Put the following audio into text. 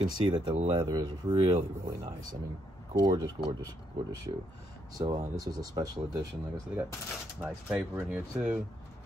You can see that the leather is really, really nice. I mean, gorgeous, gorgeous, gorgeous shoe. So this was a special edition. Like I said, they got nice paper in here too.